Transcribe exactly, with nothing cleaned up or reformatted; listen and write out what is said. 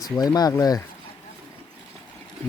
สวยมากเลย